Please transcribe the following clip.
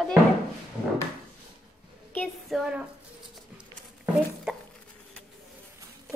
Vedete che sono questa.